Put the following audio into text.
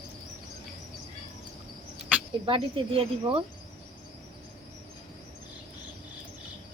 এই বাটিতে দিয়ে দিব।